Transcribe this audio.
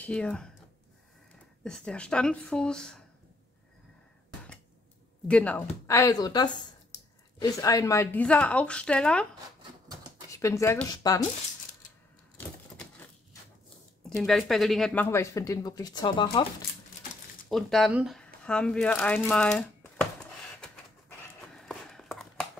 Hier ist der Standfuß. Genau, also das ist einmal dieser Aufsteller. Ich bin sehr gespannt. Den werde ich bei Gelegenheit machen, weil ich finde den wirklich zauberhaft. Und dann haben wir einmal